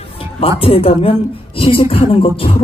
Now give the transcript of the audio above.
마트에 가면 시식하는 것처럼.